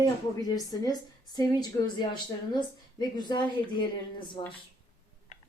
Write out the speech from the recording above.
Yapabilirsiniz. Sevinç gözyaşlarınız ve güzel hediyeleriniz var.